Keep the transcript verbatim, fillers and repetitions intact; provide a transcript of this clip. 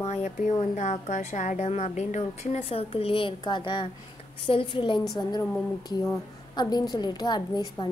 எப்பயும் வந்து ஆகாஷ், ஆடம் அப்படின்ற ஒரு சின்ன சர்க்கிள்லேயே இருக்காத, செல்ஃப் ரிலையன்ஸ் வந்து ரொம்ப முக்கியம் அப்படின்னு சொல்லிட்டு அட்வைஸ்.